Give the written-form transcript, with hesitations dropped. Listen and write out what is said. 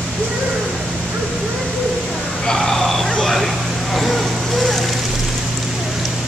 Oh, buddy.